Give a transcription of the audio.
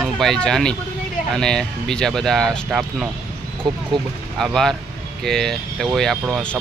ભાઈ જાની અને બીજા બધા સ્ટાફનો ખૂબ ખૂબ આભાર કે તેઓએ આપણો.